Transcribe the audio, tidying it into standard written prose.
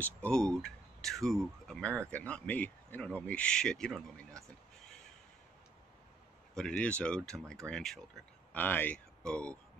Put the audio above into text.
Owed to America, not me. You don't owe me shit. You don't owe me nothing. But it is owed to my grandchildren. I owe